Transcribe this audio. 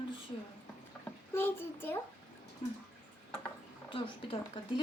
Düşüyor. Ne dedi? Dur bir dakika.